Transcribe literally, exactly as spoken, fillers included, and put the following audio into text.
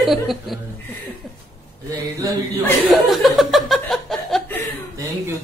એટલે એટલા video. Thank you.